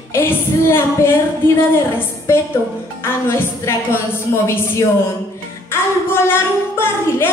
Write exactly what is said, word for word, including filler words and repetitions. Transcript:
Es la pérdida de respeto a nuestra cosmovisión. Al volar un barrilete.